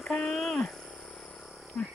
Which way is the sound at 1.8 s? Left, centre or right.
Centre.